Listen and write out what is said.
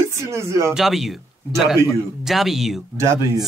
Siniz ya. W. W. W. W.